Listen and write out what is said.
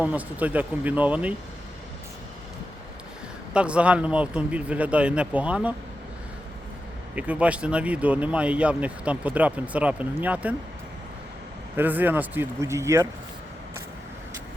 У нас тут йде комбінований. Так, в загальному автомобіль виглядає непогано. Як ви бачите на відео, немає явних там подряпин, царапин, вм'ятин. Резина стоїть Goodyear.